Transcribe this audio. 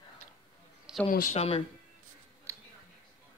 It's almost summer.